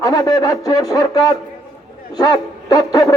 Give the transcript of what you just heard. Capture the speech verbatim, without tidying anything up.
আমাদের রাজ্যের সরকার সব তথ্য।